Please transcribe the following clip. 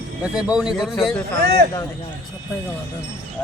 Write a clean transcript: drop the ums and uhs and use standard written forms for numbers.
कसं बहुणी करून घे.